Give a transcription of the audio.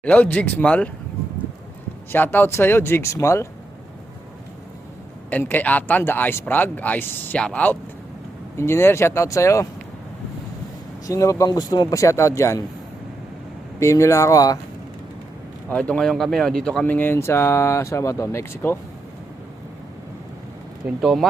Hello, Jigs Mal. Shout out sa'yo, Jigs Mal. And kay Atan, the Ice Frog. Ice shout out. Engineer, shout out sa'yo. Sino pa bang gusto mo pa shout out dyan? PM nyo lang ako ha. Oh, ito ngayon kami. Oh. Dito kami ngayon sa ba to? Mexico. St. Thomas.